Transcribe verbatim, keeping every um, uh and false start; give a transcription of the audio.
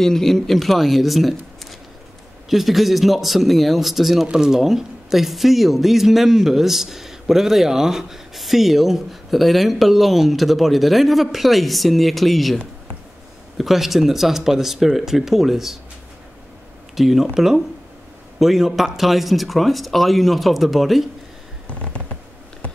In, in, implying here, doesn't it? Just because it's not something else, does it not belong? They feel, these members, whatever they are, feel that they don't belong to the body. They don't have a place in the ecclesia. The question that's asked by the Spirit through Paul is, do you not belong? Were you not baptized into Christ? Are you not of the body?